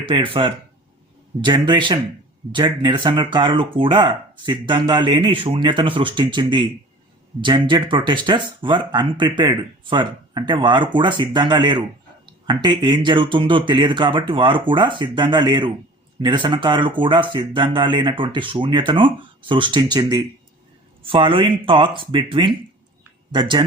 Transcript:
Prepared for. Generation Z నిరసనకారులు కూడా సిద్ధంగా లేని శూన్యతను సృష్టించింది. Gen Z protesters were unprepared for అంటే వారు కూడా సిద్ధంగా లేరు. అంటే ఏం జరుగుతుందో తెలియదు కాబట్టి వారు కూడా సిద్ధంగా లేరు. నిరసనకారులు కూడా సిద్ధంగా లేనటువంటి శూన్యతను సృష్టించింది. Following talks between the Gen